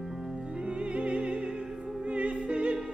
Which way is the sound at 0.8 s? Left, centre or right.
Right.